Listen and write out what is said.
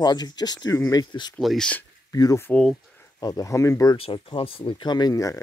Project just to make this place beautiful. The hummingbirds are constantly coming.